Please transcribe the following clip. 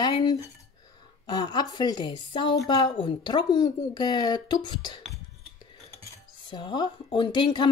Ein Apfel, der ist sauber und trocken getupft. So, und den kann